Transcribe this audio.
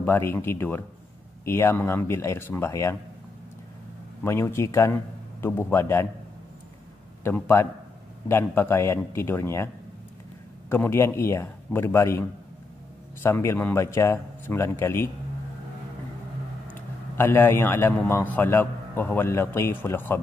Berbaring tidur, ia mengambil air sembahyang, menyucikan tubuh badan, tempat dan pakaian tidurnya. Kemudian ia berbaring sambil membaca 9 kali, Ala ya'lamu man khalaq wa huwal latiful khabir.